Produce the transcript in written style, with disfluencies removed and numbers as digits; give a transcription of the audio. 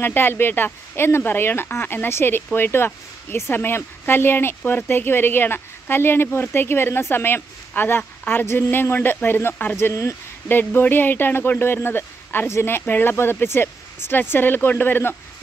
ഇറങ്ങട്ടെ ആൽബിയേട്ടാ എന്നും പറയണം. ആ എന്നാൽ ശരി, പോയിട്ട് വാ. ഈ സമയം കല്യാണി പുറത്തേക്ക് വരികയാണ്. കല്യാണി പുറത്തേക്ക് വരുന്ന സമയം അതാ അർജുനെയും കൊണ്ട് വരുന്നു. അർജുൻ ഡെഡ് ബോഡി ആയിട്ടാണ് കൊണ്ടുവരുന്നത്. അർജുനെ വെള്ള പുതപ്പിച്ച് സ്ട്രെച്ചറിൽ കൊണ്ടുവരുന്നു.